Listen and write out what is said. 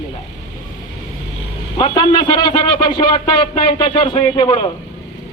आहे. मतांना सर्व सर्व पैसे वाटता येत नाही आचारसंहितेमुळं.